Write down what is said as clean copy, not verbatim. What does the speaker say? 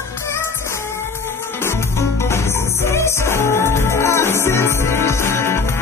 Sensation.